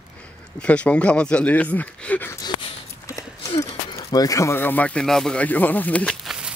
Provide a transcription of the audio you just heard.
Verschwommen kann man es ja lesen. Meine Kamera mag den Nahbereich immer noch nicht.